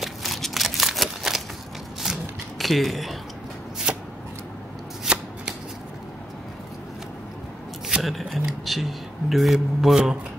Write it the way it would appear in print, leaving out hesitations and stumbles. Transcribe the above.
Okey. Kita ada energy Dwebble.